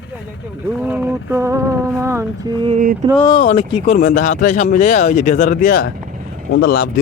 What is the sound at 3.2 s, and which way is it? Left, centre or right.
Speech, centre.